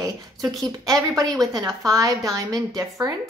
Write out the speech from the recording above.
So keep everybody within a 5 diamond difference.